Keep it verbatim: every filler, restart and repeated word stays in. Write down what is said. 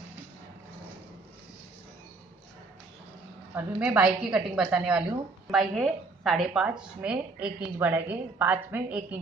अभी मैं बाई की कटिंग बताने वाली हूँ। लंबाई है साढ़े पाँच में एक इंच बढ़ाएंगे, पाँच में एक इंच।